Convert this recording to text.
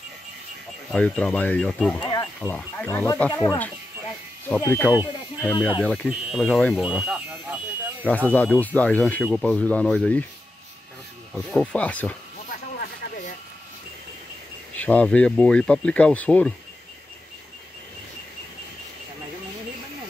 Aí o trabalho aí, ó, turma. Olha lá, aquela lá tá forte. Só aplicar o remédio dela aqui, ela já vai embora, ó. Graças a Deus o Darzan chegou pra ajudar nós aí. Ficou fácil, ó. Deixar a veia boa aí pra aplicar o soro.